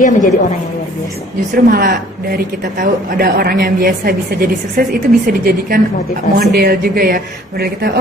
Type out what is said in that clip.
Menjadi orang yang luar biasa. Justru malah dari kita tahu ada orang yang biasa bisa jadi sukses, itu bisa dijadikan motivasi. Model juga ya. Model kita, oh.